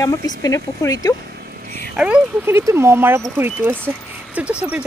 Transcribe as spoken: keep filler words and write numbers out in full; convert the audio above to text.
আমাৰ পিছপিনে পুখুৰীটো আৰু সেইখিনিতো মহ মৰা পুখুৰীটো আছে, সেইটোতো চবেই।